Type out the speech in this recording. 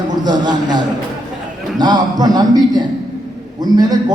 கொடுத்ததுதான். நான் அப்போ நம்பிட்டேன். உண்மையிலே.